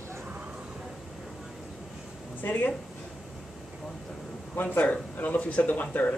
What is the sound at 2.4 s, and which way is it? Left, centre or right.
Speech, left.